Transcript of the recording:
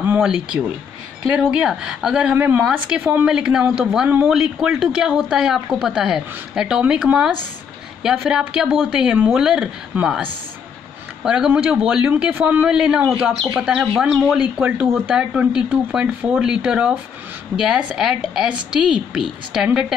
Molecule. Clear हो गया? अगर हमें मास के फॉर्म में लिखना हो तो 1 mole equal to क्या होता है आपको पता है, एटॉमिक मास, या फिर आप क्या बोलते हैं, मोलर मास। और अगर मुझे वॉल्यूम के फॉर्म में लेना हो तो आपको पता है 1 mole equal to होता है 22.4 litre of gas at STP, standard।